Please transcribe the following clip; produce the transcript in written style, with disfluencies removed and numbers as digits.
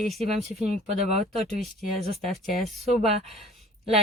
Jeśli Wam się filmik podobał, to oczywiście zostawcie suba,